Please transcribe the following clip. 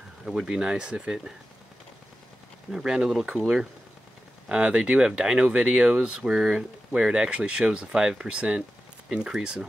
It would be nice if it ran a little cooler. They do have dyno videos where it actually shows the 5% increase in